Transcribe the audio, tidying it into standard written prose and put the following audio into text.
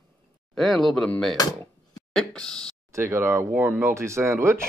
And a little bit of mayo. Mix. Take out our warm, melty sandwich.